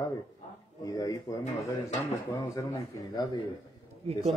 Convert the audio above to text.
Y de ahí podemos hacer ensambles, podemos hacer una infinidad de.